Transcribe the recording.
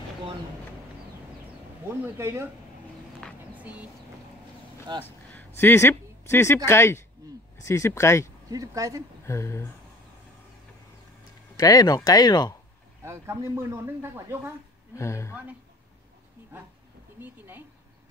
Còn 40 cây nữa. 40 cây. Ừ. 40 cây thế. ไกลเนาะ ไกลเนาะ คำนี้มือนนนึงทักวัดยกฮะ ที่นี่ที่ไหน?